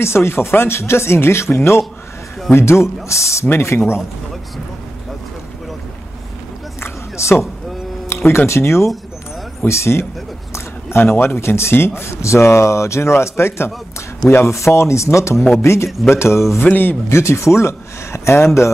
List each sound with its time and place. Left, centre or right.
0.0 s a man's voice: left
3.4 s a man's voice: left
6.8 s a sound: left
8.1 s a man's voice: left
15.3 s speech: centre
15.6 s a man's voice: left
16.6 s speech: left
17.1 s a man's voice: left